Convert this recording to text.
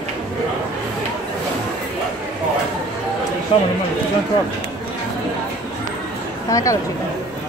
Vámonos, hermano, Están acá los chicos.